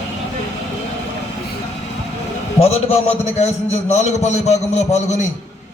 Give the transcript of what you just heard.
మొదటి బహుమతిని కైవసం చేసిన 4 పళ్ళ విభాగంలో పాల్గొని.